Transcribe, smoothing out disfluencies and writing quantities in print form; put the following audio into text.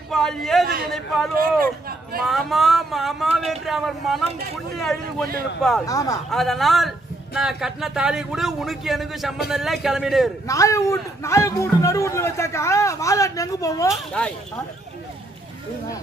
ஏது நினைப்பாலோ மாமா மாமா என்று அவர் மனம் புண்ணி அழுது கொண்டிருப்பாள். அதனால் நான் கட்டின தாலி கூட உனக்கு எனக்கு சம்பந்தம் இல்லை, கிளம்பிடு. நாயை கூட்டு நடு வீட்டுல வச்சாக்கா வாலாட்டு எங்க போவோம்?